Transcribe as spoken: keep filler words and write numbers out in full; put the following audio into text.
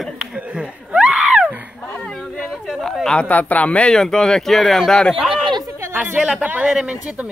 Hasta Tramello entonces quiere andar. Así es la tapadera, Menchito.